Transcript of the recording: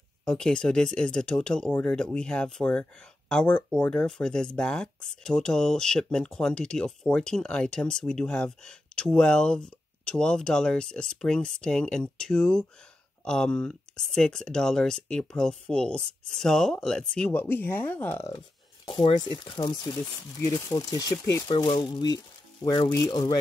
Okay, so this is the total order that we have for our order for this box. Total shipment quantity of 14 items. We do have $12 Spring Sting and two $6 April Fools. So let's see what we have. Of course, it comes with this beautiful tissue paper where we already